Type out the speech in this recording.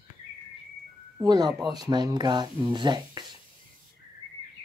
Urlaub aus meinem Garten 6.